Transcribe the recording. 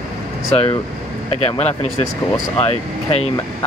So again, when I finished this course, I came